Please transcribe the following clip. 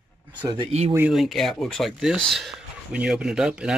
So the eWeLink app looks like this when you open it up, and I